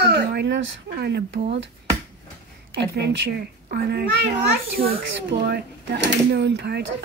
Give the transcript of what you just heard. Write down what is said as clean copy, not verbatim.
Join us on a bold adventure on our job to explore the unknown parts.